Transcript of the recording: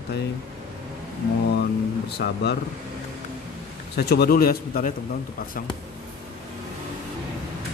Tapi mohon bersabar. Saya coba dulu ya sebentar ya teman-teman untuk pasang.